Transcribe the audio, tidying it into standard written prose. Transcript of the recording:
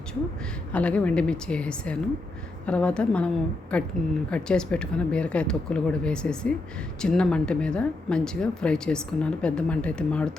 అలాగే ఎండుమిర్చి వేసాను. తర్వాత మనం కట్ చేసి పెట్టుకున్న బీరకాయ తొక్కులు కూడా వేసేసి చిన్న మంట మీద మంచిగా ఫ్రై చేసుకున్నాను. పెద్ద మంట అయితే మాడుతుంది.